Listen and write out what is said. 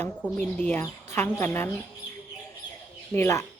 งคมอินเดียครั้งกันนั้น นี่ละ